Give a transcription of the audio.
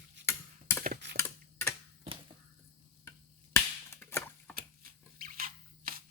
(no speech)